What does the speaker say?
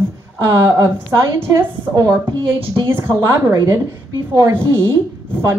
of scientists or PhDs collaborated before he, fun